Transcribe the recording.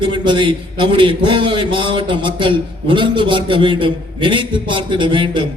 என்பதை நம்முடைய கோவை மாவட்ட மக்கள் உணர்ந்து பார்க்க வேண்டும், நினைத்து பார்த்திட வேண்டும்.